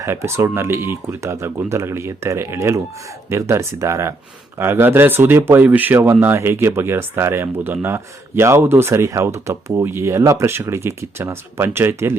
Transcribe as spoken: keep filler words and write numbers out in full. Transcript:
ಎಪಿಸೋಡ್ನಲ್ಲಿ ಈ ಕುರಿತಾದ ಗೊಂದಲಗಳಿಗೆ ತೆರೆ ಎಳೆಯಲು ನಿರ್ಧರಿಸಿದ್ದಾರೆ. ಹಾಗಾದರೆ ಸುದೀಪ್ ಈ ವಿಷಯವನ್ನ ಹೇಗೆ ಬಗೆಹರಿಸ್ತಾರೆ ಎಂಬುದನ್ನು, ಯಾವುದು ಸರಿ, ಯಾವುದು ತಪ್ಪು, ಈ ಎಲ್ಲ ಪ್ರಶ್ನೆಗಳಿಗೆ ಕಿಚ್ಚನ ಪಂಚಾಯಿತಿಯಲ್ಲಿ.